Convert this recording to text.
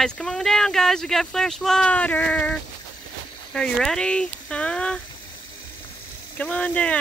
Guys, come on down, guys. We got fresh water. Are you ready? Huh? Come on down.